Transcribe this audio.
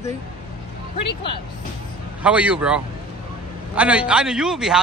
Pretty close. How are you, bro? I know you will be happy.